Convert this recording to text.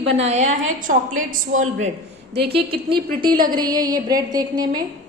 बनाया है chocolate swirl bread. देखिए कितनी प्रिटी लग रही है ये ब्रेड देखने में।